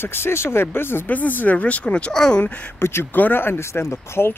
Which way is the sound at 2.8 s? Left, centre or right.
Left.